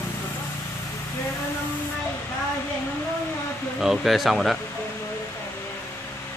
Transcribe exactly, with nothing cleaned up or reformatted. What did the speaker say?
Rồi, ok, xong rồi đó.